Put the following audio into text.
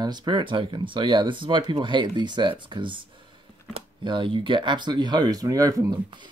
And a spirit token. So yeah, this is why people hated these sets, because you get absolutely hosed when you open them.